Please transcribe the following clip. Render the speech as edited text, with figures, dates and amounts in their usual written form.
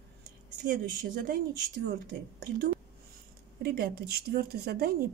Следующее задание, четвертое. Ребята, четвертое задание.